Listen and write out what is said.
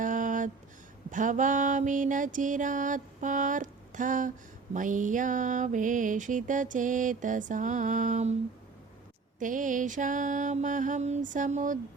భవామి న చిరాత్ పార్థ మయ్యావేశితచేతసాం. తేషామహం.